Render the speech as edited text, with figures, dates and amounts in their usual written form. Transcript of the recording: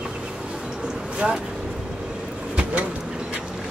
That.